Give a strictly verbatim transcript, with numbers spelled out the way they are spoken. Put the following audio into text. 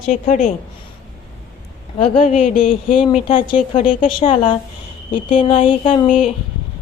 खडे. अगं वेडे, हे मिठाचे खडे कशाला? इथे नाही का मी?